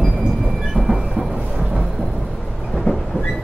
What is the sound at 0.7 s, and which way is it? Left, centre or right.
Train, centre.